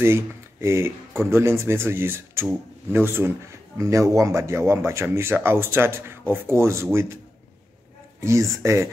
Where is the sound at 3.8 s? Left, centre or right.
Right.